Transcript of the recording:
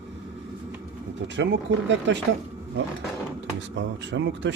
No to czemu kurde ktoś to... O, to nie spało. Czemu ktoś